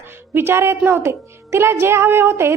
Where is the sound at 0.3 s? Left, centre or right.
Right.